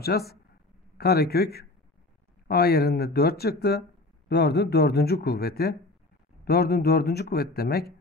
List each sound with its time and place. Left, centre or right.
0.1 s speech: left